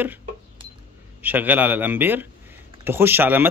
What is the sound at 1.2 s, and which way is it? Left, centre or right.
Speech, centre.